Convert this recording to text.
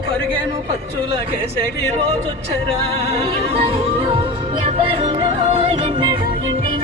పరిగెను పచ్చుల కేసగి రోజొచ్చరా. ఎవరిలో ఎవరిలో ఎన్నడూ.